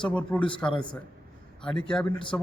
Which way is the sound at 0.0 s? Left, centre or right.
Centre.